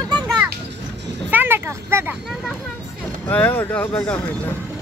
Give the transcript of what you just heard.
Buradan qalx. Sən də qalx, dədə. Mən qalxmaq istəmirəm. Hayır, mən qalxmayacağam.